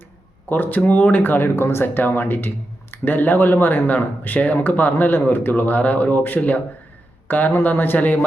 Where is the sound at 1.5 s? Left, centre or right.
Left.